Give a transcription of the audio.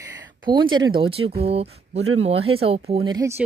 보온재를 넣어주고 물을 뭐 해서 보온을 해주고.